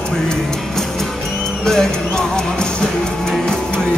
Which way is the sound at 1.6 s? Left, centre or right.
Centre.